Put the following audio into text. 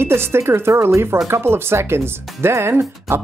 Heat the sticker thoroughly for a couple of seconds. Then,